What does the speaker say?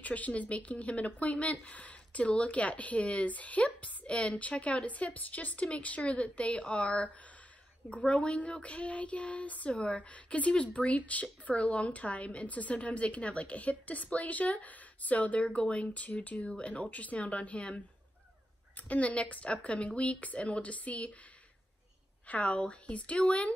Pediatrician is making him an appointment to look at his hips and check out his hips just to make sure that they are growing okay, I guess, or because he was breech for a long time, and so sometimes they can have like a hip dysplasia. So they're going to do an ultrasound on him in the next upcoming weeks, and we'll just see how he's doing.